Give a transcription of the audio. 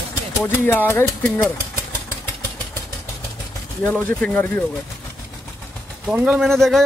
तो जी ये आ गई फिंगर, ये लो जी फिंगर भी हो गए। तो अंकल मैंने देखा।